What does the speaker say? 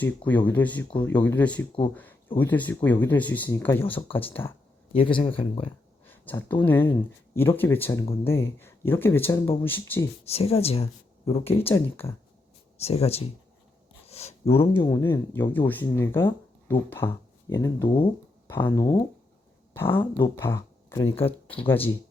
있고 여기도 될 수 있고 여기도 될 수 있고 여기도 될 수 있고 여기도 될 수 있으니까 여섯 가지다. 이렇게 생각하는 거야. 자, 또는 이렇게 배치하는 건데 이렇게 배치하는 법은 쉽지. 세 가지야. 요렇게 일자니까 세 가지. 요런 경우는 여기 올 수 있는 애가 노파, 얘는 노, 파, 노, 파, 노파. 그러니까 두 가지.